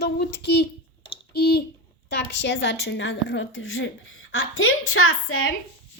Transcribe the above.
Do łódki i tak się zaczyna rod grzyb. A tymczasem.